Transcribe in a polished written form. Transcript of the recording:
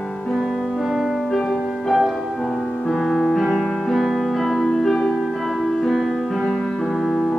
(no speech)